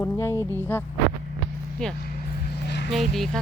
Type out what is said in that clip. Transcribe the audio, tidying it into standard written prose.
นใหญ่ดีคัก เนี่ย ใหญ่ดีคัก